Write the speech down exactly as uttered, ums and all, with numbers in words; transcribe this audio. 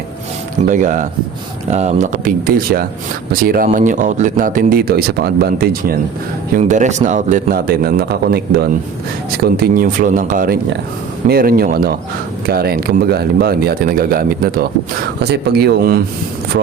Kumbaga, um, naka-pigtail siya. Masira man yung outlet natin dito, isa pang advantage niyan. Yung the rest na outlet natin na nakakonect doon is continue flow ng current niya. Meron yung ano, current. Kumbaga, halimbawa, hindi natin nagagamit na to. Kasi pag yung from